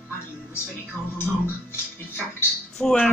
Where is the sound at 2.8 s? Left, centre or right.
Centre.